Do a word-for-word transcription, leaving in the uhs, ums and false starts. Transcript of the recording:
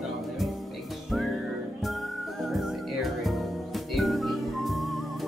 So let me make sure. Where's the air removes? There we go.